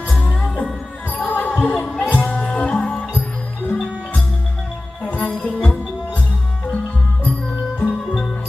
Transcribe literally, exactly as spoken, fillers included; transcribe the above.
ก็มันตื่นเต้น แต่งงานจริงๆนะ